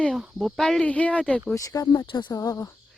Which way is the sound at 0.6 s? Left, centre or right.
Centre.